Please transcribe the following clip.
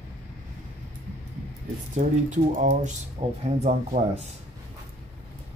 It's 32 hours of hands-on class.